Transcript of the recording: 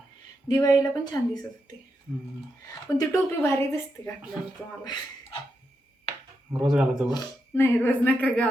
दिवाळीला पण छान दिसत होते. पण ती टोपी भारी दिसते घातल्यावर तुम्हाला. रोज घालतो का? नाही, रोज नका.